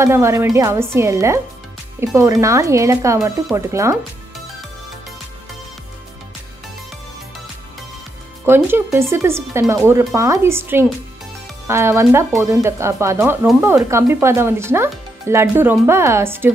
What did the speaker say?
பதம் வர வேண்டிய அவசியம் இல்லை. இப்போ ஒரு 4 ஏலக்காய் மட்டும் போட்டுக்கலாம். கொஞ்சம் பிசு பிசுப்பு தன்மை, ஒரு பாதி ஸ்ட்ரிங் வந்தால் போதும் இந்த பதம். ரொம்ப ஒரு கம்பி பதம் வந்துச்சுன்னா லட்டு ரொம்ப ஸ்டிஃப்.